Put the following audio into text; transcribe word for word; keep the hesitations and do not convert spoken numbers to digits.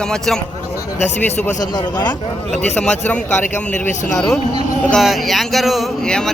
సంవత్సరం దశమి శుభ సందర్భంగా ప్రతి సంవత్సరం కార్యక్రమం నిర్వహిస్తున్నారు. ఒక యాంకరు.